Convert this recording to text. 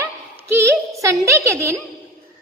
कि संडे के दिन।